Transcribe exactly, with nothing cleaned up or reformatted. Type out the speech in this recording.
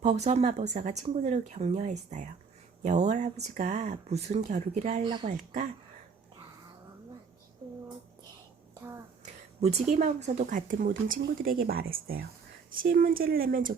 버섯 마법사가 친구들을 격려했어요. 여우 할아버지가 무슨 겨루기를 하려고 할까? 무지개 마법사도 같은 모든 친구들에게 말했어요. 쉬운 문제를 내면 좋.